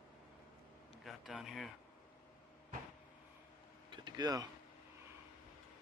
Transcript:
We got down here. Good to go.